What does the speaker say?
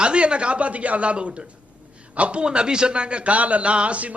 அது என்ன காப்பாத்திக்க அல்லாஹ் விட்டு. அப்பவும் நபி சொன்னாங்க, கால லா ஆசிம.